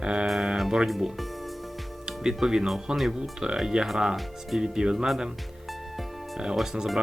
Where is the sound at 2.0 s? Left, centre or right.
Centre.